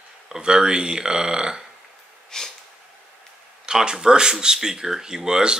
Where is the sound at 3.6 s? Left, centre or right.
Centre.